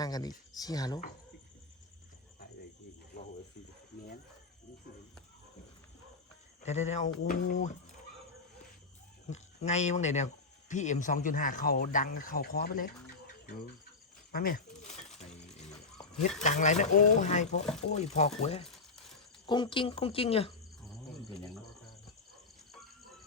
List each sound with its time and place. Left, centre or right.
0.0 s speech: centre
6.6 s speech: centre
9.3 s speech: centre
14.3 s a sound: left
16.4 s speech: left
20.8 s insect: centre
21.2 s a sound: centre
22.7 s cricket: centre